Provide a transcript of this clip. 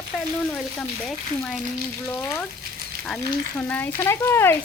Afternoon, welcome back to my new blog. আমি সোনাই, সোনাই কই?